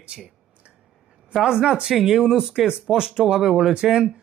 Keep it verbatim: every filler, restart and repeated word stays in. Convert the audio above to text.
রাজনাথ সিং ইউনুসকে স্পষ্টভাবে বলেছেন।